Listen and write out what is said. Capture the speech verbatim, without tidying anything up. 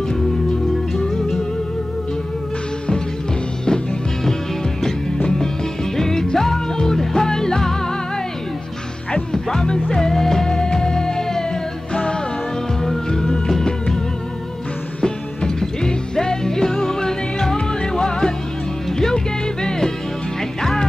He told her lies and promises untrue. He said you were the only one. You gave in, and now.